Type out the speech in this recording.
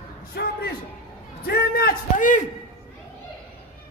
Еще ближе. Где мяч, Наиль?